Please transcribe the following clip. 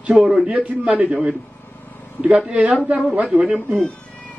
Choro ndiye team manager wedu. Ndikati eya, rutarorwadziwa nemudumbu.